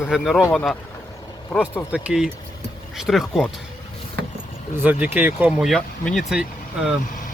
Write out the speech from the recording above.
Згенерована просто в такий штрих-код, завдяки якому мені цей.